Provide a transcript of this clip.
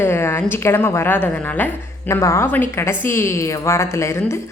5 கிழமை வராததுனால நம்ம ஆவணி கடைசி வாரத்தில் இருந்து.